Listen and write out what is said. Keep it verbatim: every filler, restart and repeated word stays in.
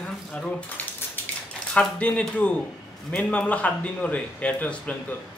আৰু সাতদিন এইটো মেইন মামলা, সাত দিনৰে হেয়াৰ ট্ৰান্সপ্লেণ্টত।